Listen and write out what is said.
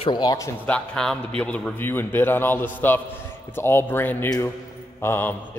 Retroauctions.com to be able to review and bid on all this stuff. It's all brand new.